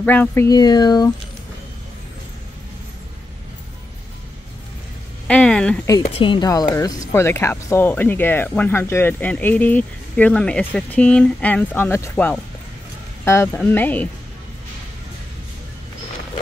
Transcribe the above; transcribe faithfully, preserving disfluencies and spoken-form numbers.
Around for you. And eighteen dollars for the capsule, and you get one hundred eighty. Your limit is fifteen, ends on the twelfth of May.